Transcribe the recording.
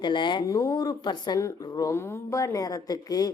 100% ரொம்ப நேரத்துக்கு.